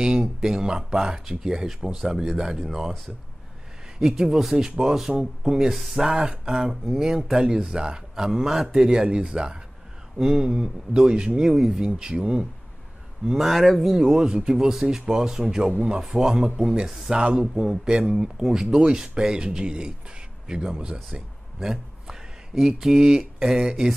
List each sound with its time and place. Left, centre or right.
0.4 s a man's voice: centre
4.0 s a man's voice: centre
13.5 s speech: centre
13.9 s a man's voice: centre